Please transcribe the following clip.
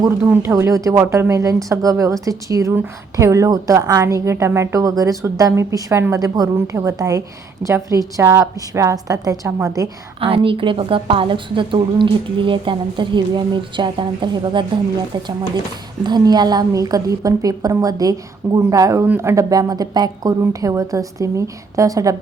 धुवून ठेवले होते, वॉटरमेलन सगळं व्यवस्थित चिरून ठेवलं होतं आणि इकडे टमॅटो वगैरे सुद्धा मी पिशव्यांमध्ये भरून ठेवत आहे, ज्या फ्रीजच्या पिशव्या असतात त्याच्यामध्ये. आणि इकडे बघा पालकसुद्धा तोडून घेतलेली आहे. त्यानंतर हिरव्या मिरच्या, त्यानंतर हे बघा धनिया, त्याच्यामध्ये धनियाला मी कधी पण पेपरमध्ये गुंडाळून डब्यामध्ये पॅक करून ठेवत असते मी. तर असं डब्या.